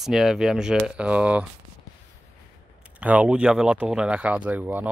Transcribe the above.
Viem, že ľudia veľa toho nenachádzajú, áno.